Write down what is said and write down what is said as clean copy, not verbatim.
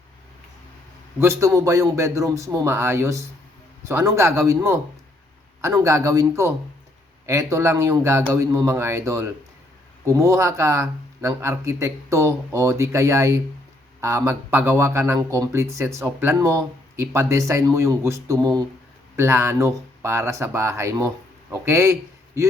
Gusto mo ba yung bedrooms mo maayos? So anong gagawin mo? Anong gagawin ko? Ito lang yung gagawin mo, mga idol. Kumuha ka ng arkitekto o di kaya'y magpagawa ka ng complete sets of plan mo, ipa-design mo yung gusto mong plano para sa bahay mo. Okay? Yun.